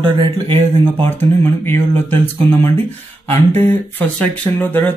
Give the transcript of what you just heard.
రేట్లు ఏ విధంగా పారుతున్నాయి మనం ఈ ఊళ్ళో తెలుసుకుందామండి. అంటే ఫస్ట్ సెక్షన్లో ధర.